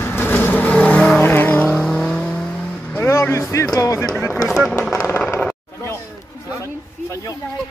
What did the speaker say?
Alors Lucille, faut avancer plus vite que ça.